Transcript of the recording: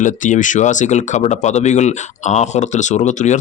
എത്തിയ വിശ്വാസികൾക്ക് അവരുടെ പദവികൾ ആഖിറത്തിൽ സ്വർഗത്തിൽ.